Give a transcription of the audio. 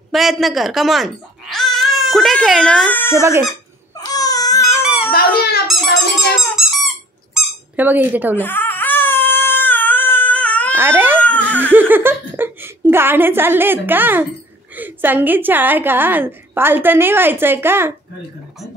प्रयत्न कर, कमॉन. कुठे खेळणं? हे बघ हे. बावली आण आपली बावली घे. हे बघ, हे इथे ठेवलं. अरे, गाणे चालले आहेत का? संगीत शाळा आहे का? पालतं नाही व्हायचंय का?